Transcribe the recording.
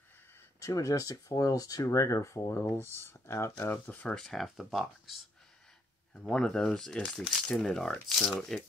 Two Majestic foils, two regular foils out of the first half of the box. And one of those is the extended art, so it